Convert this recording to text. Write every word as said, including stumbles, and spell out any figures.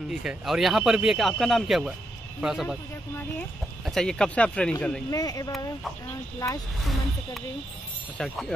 ठीक है। और यहाँ पर भी एक, आपका नाम क्या हुआ? थोड़ा सा बात। पूजा कुमारी है। अच्छा, ये कब से आप ट्रेनिंग कर रही हैं? मैं last to month से कर रही हूँ। अच्छा।